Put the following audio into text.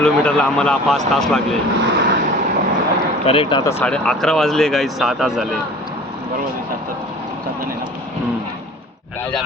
किलोमीटरला आम्हाला 5 तास लागले करेक्ट. आता 11:30 वाजले काही, 6 तास झाले. बरोबर, 7 7 जण आहे ना. हम्म.